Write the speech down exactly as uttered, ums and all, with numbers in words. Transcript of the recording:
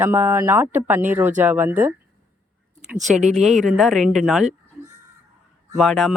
நம்ம நாட்டு பன்னீர் ரோஜா வந்து செடியிலேயே இருந்தால் ரெண்டு நாள் வாடாமல்.